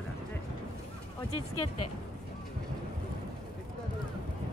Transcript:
落ち着けって。